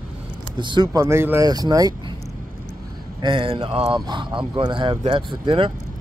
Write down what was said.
The soup I made last night, and I'm going to have that for dinner.